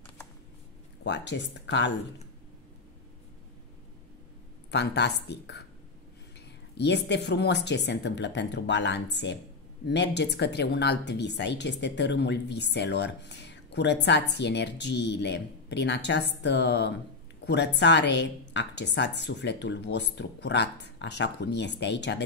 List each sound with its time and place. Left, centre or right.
1.0 s speech: left
4.6 s speech: left
6.8 s speech: left